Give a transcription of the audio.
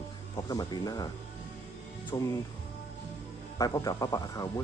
พบกันใหม่ปีหน้า ชม ไปพบกับป้าปะอาคาวุ